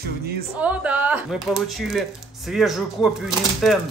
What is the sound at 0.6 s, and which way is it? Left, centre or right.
Speech, centre.